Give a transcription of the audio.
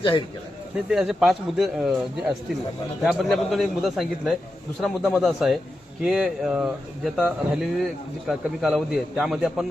जाहीर केला. नाही, ते असे पाच मुद्दे जे असतील त्याबदल्याबद्दल एक मुद्दा सांगितलाय. दुसरा मुद्दा माझा असा आहे की जे आता राहिलेली जी कमी कालावधी आहे त्यामध्ये आपण.